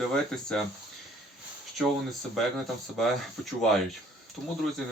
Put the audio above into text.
Дивитися, що вони себе, як вони там себе почувають. Тому, друзі,